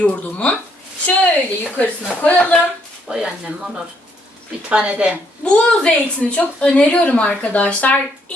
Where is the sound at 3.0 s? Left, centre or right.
Centre.